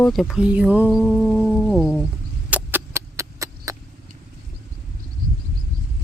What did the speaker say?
Cov phooj ywg.